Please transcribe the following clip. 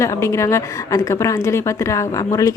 அப்படிங்கிறாங்க. அதுக்கப்புறம் அஞ்சலியை பார்த்து முரளி.